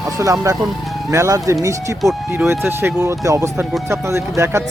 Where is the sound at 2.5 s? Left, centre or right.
Right.